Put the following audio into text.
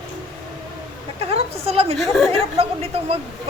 Nakaharap sa salamin. Hirap na hirap na ako dito mag.